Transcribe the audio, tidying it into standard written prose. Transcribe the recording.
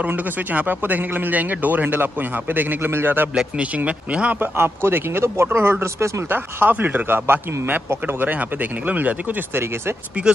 और विंडो के स्विच यहाँ पे आपको देखने के लिए मिल जाएंगे। डोर हैंडल आपको यहाँ पे देखने के लिए मिल जाता है ब्लैक फिनिशिंग में। यहाँ पे आपको देखेंगे तो bottle holder space मिलता है हाफ लीटर का। बाकी मैप पॉकेट वगैरह यहाँ पे देखने के लिए मिल जाती है कुछ इस तरीके से। स्पीकर।